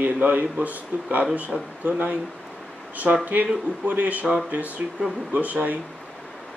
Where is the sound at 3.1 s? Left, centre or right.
Right.